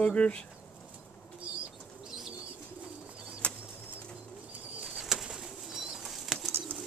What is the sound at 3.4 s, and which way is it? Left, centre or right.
Bird flight, left.